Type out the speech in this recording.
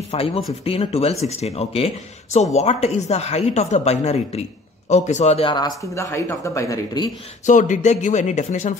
5, 15, 12, 16. Okay, so what is the height of the binary tree? Okay, so they are asking the height of the binary tree. So did they give any definition?